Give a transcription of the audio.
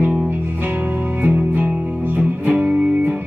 (no speech)